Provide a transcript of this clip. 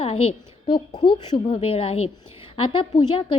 आहे तो खूप शुभ वेळ आहे. आता पूजा.